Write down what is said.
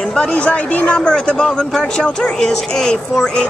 And Buddy's ID number at the Baldwin Park Shelter is A48.